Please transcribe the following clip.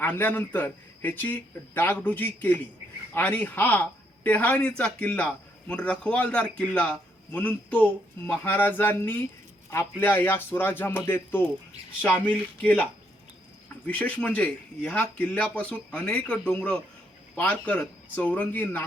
आणल्यानंतर ह्याची डागडुजी केली आणि हा टेहाणीचा किल्ला म्हणून, रखवालदार किल्ला म्हणून तो महाराजांनी आपल्या या स्वराज्यामध्ये तो सामील केला. विशेष म्हणजे ह्या किल्ल्यापासून अनेक डोंगर पार करत चौरंगी.